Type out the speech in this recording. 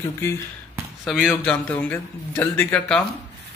क्योंकि सभी लोग जानते होंगे जल्दी का काम।